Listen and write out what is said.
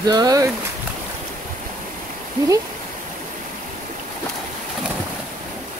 Dog. Really?